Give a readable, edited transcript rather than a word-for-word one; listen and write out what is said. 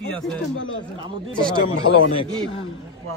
System ভালো অনেক।